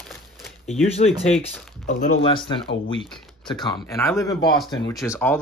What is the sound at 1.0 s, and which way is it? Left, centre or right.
Speech, left.